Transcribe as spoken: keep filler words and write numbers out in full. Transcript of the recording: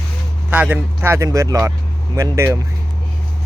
ถ้าจนถ้าจนเบิดหลอดเหมือนเดิม